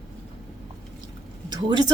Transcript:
ধৈর্য।